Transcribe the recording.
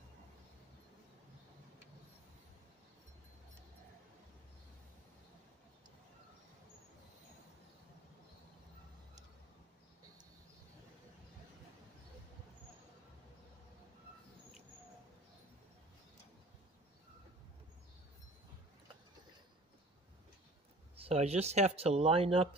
So I just have to line up